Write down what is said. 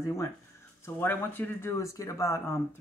They went. So what I want you to do is get about